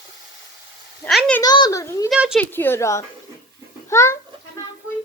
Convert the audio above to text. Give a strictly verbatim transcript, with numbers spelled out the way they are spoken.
Anne ne olur video çekiyorum. Ha? Hemen koy.